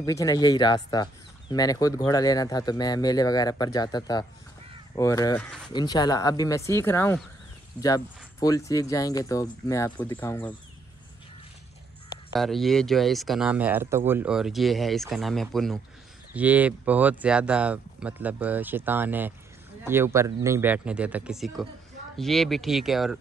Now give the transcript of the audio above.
पीछे ना यही रास्ता, मैंने खुद घोड़ा लेना था तो मैं मेले वगैरह पर जाता था। और इंशाल्लाह अभी मैं सीख रहा हूँ, जब फुल सीख जाएंगे तो मैं आपको दिखाऊंगा। और ये जो है इसका नाम है अर्तुगरुल और ये है इसका नाम है पुन्नू। ये बहुत ज़्यादा मतलब शैतान है, ये ऊपर नहीं बैठने देता किसी को। ये भी ठीक है और।